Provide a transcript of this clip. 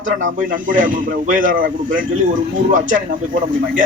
நான் போய் நன்கொடையா கொடுக்குறேன், உபயதாரராக கொடுக்குறேன்னு சொல்லி ஒரு 100 ரூபா அச்சாணி நான் போய் போட முடியுமா இங்க?